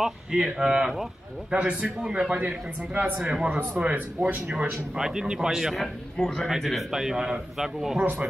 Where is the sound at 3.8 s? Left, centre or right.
Right.